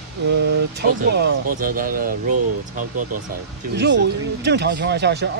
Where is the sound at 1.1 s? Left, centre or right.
Right.